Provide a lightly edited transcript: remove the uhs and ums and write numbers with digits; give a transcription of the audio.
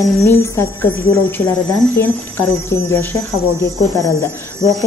Mi-8 yo'lovchilaridan keyin qutqaruv kengashi havoga ko'tarildi. Voqea.